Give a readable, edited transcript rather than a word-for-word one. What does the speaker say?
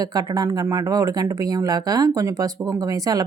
కట్టడానికి అనమాట. ఉడికంటి బియ్యం లాగా కొంచెం పసుపు కుంకుమ వేసి అలా.